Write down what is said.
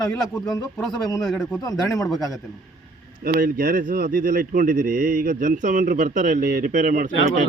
ನಾವಿಲ್ಲ ಕೂತ್ಕೊಂಡು ಪುರಸಭೆ ಮುಂದೆಗಡೆ ಕೂತು ಒಂದು ಧರಣಿ ಮಾಡಬೇಕಾಗತ್ತೆ ನಾವು. ಅಲ್ಲ, ಇಲ್ಲಿ ಗ್ಯಾರೇಜ್ ಅದು ಇದೆಲ್ಲ ಇಟ್ಕೊಂಡಿದ್ದೀರಿ. ಈಗ ಜನಸಾಮಾನ್ಯರು ಬರ್ತಾರೆ ಇಲ್ಲಿ ರಿಪೇರಿ ಮಾಡಿಸ್ಕೊಳ್ಳೋಕೆ?